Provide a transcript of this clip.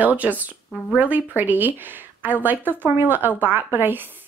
Still just really pretty. I like the formula a lot, but I